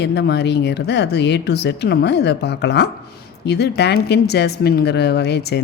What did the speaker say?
எந்த மாதிரிங்கிறத அது A to Z நம்ம இதை பார்க்கலாம். இது டான்கின் ஜாஸ்மின்கிற வகையை சேர்ந்த.